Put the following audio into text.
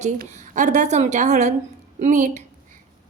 अर्धा चमचा हळद, मीठ.